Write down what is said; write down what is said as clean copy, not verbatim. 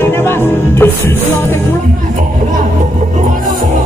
Mas. This is Kula sing kula, Mas.